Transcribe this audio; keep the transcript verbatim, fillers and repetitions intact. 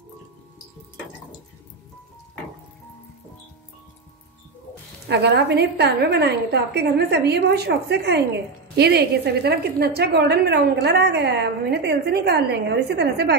अगर आप इन्हें इफ्तार में बनाएंगे तो आपके घर में सभी ये बहुत शौक से खाएंगे। ये देखिए सभी तरफ कितना अच्छा golden brown colour आ गया है। अब हम इन्हें तेल से निकाल लेंगे और इसी तरह से।